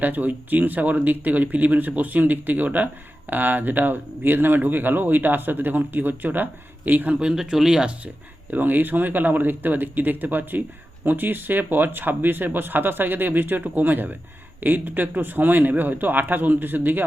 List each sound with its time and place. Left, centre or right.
0.0 s speech: right
7.2 s speech: centre
8.0 s speech: right